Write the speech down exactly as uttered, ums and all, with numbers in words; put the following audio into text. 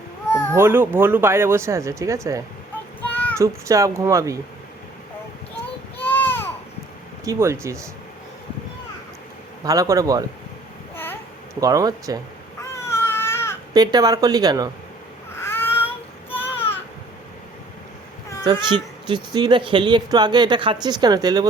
ভোলু ভোলু বাইরে বসে আছে, ঠিক আছে? চুপচাপ ঘুমাবি। কি বলছিস? ভালো করে বল। গরম হচ্ছে? পেটটা বার করলি কেন? তোর তুই তুই না খেলি একটু আগে, এটা খাচ্ছিস কেন? তেলে?